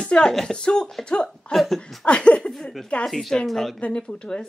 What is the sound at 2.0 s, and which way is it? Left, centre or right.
Speech, left.